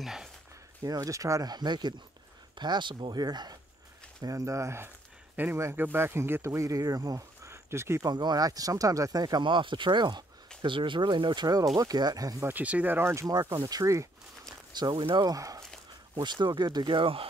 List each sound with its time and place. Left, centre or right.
0.0 s a sound: centre
0.8 s speech: right
4.2 s speech: right
5.3 s speech: right
8.0 s speech: right
9.4 s speech: right
10.6 s speech: right
12.4 s speech: right
13.7 s speech: right
14.7 s speech: right
15.2 s speech: right
16.2 s speech: right